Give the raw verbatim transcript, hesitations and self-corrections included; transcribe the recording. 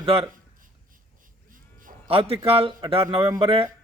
ધર આવતીકાલ અઢાર નવેમ્બરે.